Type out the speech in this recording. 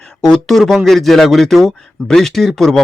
উত্তরবঙ্গের জেলাগুলিতেও বৃষ্টির পূর্বাভাস।